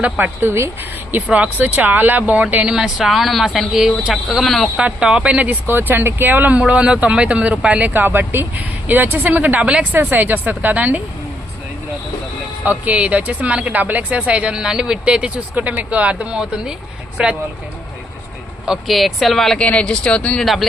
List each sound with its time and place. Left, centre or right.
0.0 s speech: right
1.1 s speech: right
2.7 s speech: centre
4.8 s speech: centre
9.9 s speech: right
12.6 s a woman's voice: centre
18.6 s speech: centre
20.4 s speech: centre